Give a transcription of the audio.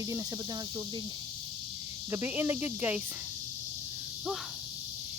Hindi na sa butang tubig. Gabiin na gyud, guys. Oh.